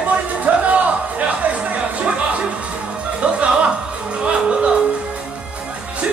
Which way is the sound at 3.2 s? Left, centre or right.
Right.